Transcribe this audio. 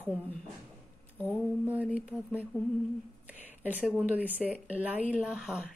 Hum. Om Mani Padme Hum. El segundo dice Laila Ha.